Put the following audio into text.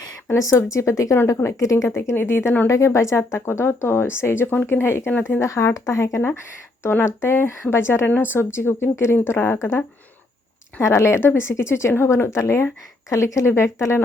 ᱢᱟᱱᱮ ᱥᱚᱵᱽᱡᱤ ᱯᱟᱹᱛᱤ ᱠᱚ ᱱᱚᱸᱰᱮ ᱠᱷᱚᱱᱟᱜ ᱠᱤᱨᱤᱧ ᱠᱟᱛᱮ ᱠᱤᱱ ᱤᱫᱤᱭᱮᱫᱟ᱾ ᱱᱚᱸᱰᱮ ᱜᱮ ᱵᱟᱡᱟᱨ ᱛᱟᱠᱚ ᱫᱚ᱾ ᱛᱚ ᱥᱮᱭ ᱡᱚᱠᱷᱚᱱ ᱠᱤᱱ ᱦᱮᱡ ᱟᱠᱟᱱᱟ, ᱛᱮᱦᱮᱧ ᱫᱚ ᱦᱟᱴ ᱛᱟᱦᱮᱸ ᱠᱟᱱᱟ, ᱛᱚ ᱚᱱᱟᱛᱮ ᱵᱟᱡᱟᱨ ᱨᱮᱱᱟᱜ ᱥᱚᱵᱽᱡᱤ ᱠᱚᱠᱤᱱ ᱠᱤᱨᱤᱧ ᱛᱚᱨᱟ ᱟᱠᱟᱫᱟ᱾ ᱟᱨ ᱟᱞᱮᱭᱟᱜ ᱫᱚ ᱵᱮᱥᱤ ᱠᱤᱪᱷᱩ ᱪᱮᱫ ᱦᱚᱸ ᱵᱟᱹᱱᱩᱜ ᱛᱟᱞᱮᱭᱟ, ᱠᱷᱟᱹᱞᱤ ᱠᱷᱟᱹᱞᱤ ᱵᱮᱜᱽ ᱛᱟᱞᱮ᱾